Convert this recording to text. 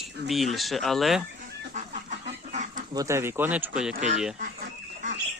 Більше, але бо те віконечко, яке є.